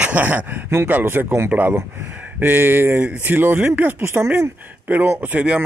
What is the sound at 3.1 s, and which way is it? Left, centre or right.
Speech, right.